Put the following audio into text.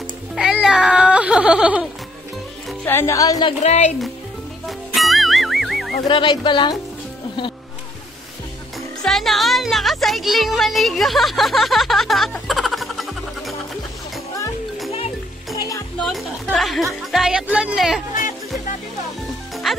Hello! Sana all nag-ride. Magra-ride pa lang? Sana all nakacycling maligo. Triathlon. Triathlon eh.